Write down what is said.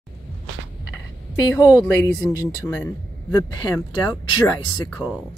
Behold, ladies and gentlemen, the pimped out tricycle.